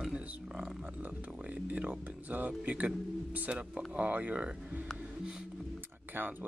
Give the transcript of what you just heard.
On this ROM, I love the way it opens up. You could set up all your accounts.